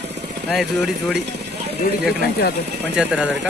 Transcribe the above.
नाही, जोडी जोडी. जोडी. एक नाही. 75,000 का?